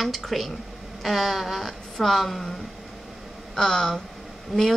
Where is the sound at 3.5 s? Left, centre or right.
Centre.